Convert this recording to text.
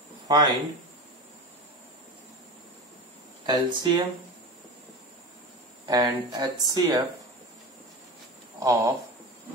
Find LCM and HCF of.